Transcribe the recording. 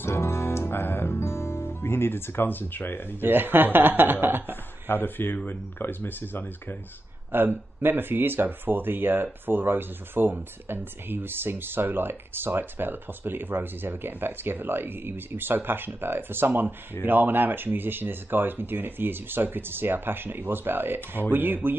He needed to concentrate, and he just had a few and got his missus on his case. Met him a few years ago before the Roses reformed, and he seemed so like psyched about the possibility of Roses ever getting back together. Like he was so passionate about it. For someone, you know, I'm an amateur musician. There's a guy who's been doing it for years. It was so good to see how passionate he was about it. Were you